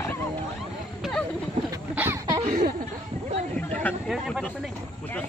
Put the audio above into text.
Putus.